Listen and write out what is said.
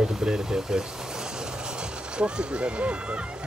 Broken banana can't fix. Don't stick your head underneath that.